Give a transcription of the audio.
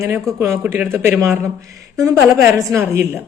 എങ്ങനെയൊക്കെ കുട്ടിയുടെ അടുത്ത് പെരുമാറണം, ഇതൊന്നും പല പാരൻസിനും അറിയില്ല.